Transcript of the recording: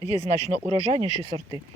Є значно урожайніші сорти.